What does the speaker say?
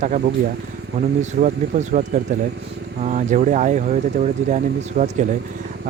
का बघूया म्हणून मी पण सुरुवात करतलं आहे. जेवढे आहे हवे ते तेवढे दिले आणि मी सुरुवात केलं आहे.